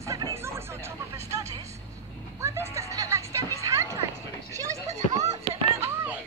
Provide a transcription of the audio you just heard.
Stephanie's always on top of her studies. Why, this doesn't look like Stephanie's handwriting. She always puts hearts over her eyes.